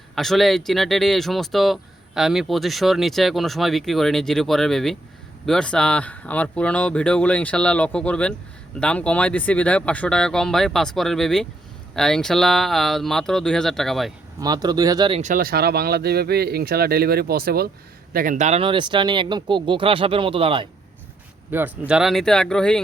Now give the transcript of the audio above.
আসলে এই চীনা টেডি এই সমস্ত আমি 2500-র নিচে কোনো সময় বিক্রি করিনি জিরো পরের বেবি। ভিউয়ার্স, আমার পুরনো ভিডিওগুলো ইনশাল্লাহ লক্ষ্য করবেন। দাম কমাই দিচ্ছি বিধায় 500 টাকা কম ভাই, 5 পরের বেবি ইনশাল্লাহ মাত্র 2000 টাকা ভাই, মাত্র 2000। ইনশাল্লাহ সারা বাংলাদেশব্যাপী ইনশাল্লাহ ডেলিভারি পসিবল। দেখেন দাঁড়ানোর স্ট্যান্ডিং একদম গোখরা সাপের মতো দাঁড়ায়। ভিউয়ার্স, যারা নিতে আগ্রহী।